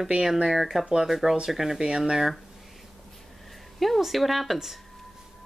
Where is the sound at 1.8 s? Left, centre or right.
Right.